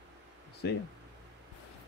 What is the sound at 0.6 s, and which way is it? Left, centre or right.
Speech, left.